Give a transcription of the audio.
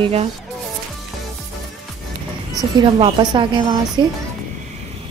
सो फिर हम वापस आ गए वहाँ से।